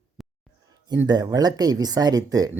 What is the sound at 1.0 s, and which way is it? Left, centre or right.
Speech, right.